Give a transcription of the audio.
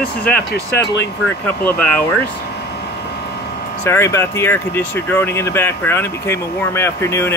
This is after settling for a couple of hours. Sorry about the air conditioner droning in the background. It became a warm afternoon.